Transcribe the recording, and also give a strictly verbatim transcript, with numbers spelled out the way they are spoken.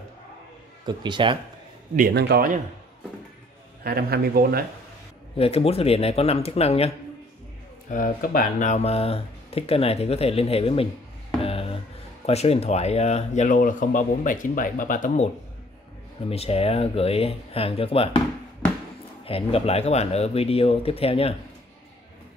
Cực kỳ sáng. Điện đang có nhá, hai trăm hai mươi vôn đấy. Rồi cái bút thử điện này có năm chức năng nhá. À, các bạn nào mà thích cái này thì có thể liên hệ với mình à, qua số điện thoại Zalo là không ba bốn bảy chín bảy ba ba tám một, rồi mình sẽ gửi hàng cho các bạn. Hẹn gặp lại các bạn ở video tiếp theo nhá.